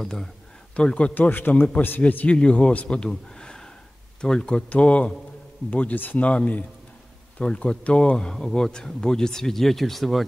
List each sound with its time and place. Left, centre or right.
0.0 s speech: centre
0.8 s speech: left
1.1 s a man's voice: left
2.3 s speech: left
2.9 s a sound: centre
4.2 s speech: centre
4.6 s speech: left; by 10.2 s centre